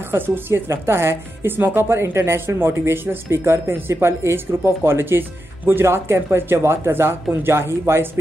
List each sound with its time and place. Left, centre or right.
0.1 s speech: right